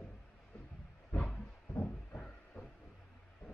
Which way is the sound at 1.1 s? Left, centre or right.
Left.